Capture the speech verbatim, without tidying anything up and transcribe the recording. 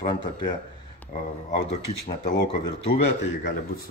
Supranta apie Outdoor kitchen, apie lauko virtuvę, tai gali būt.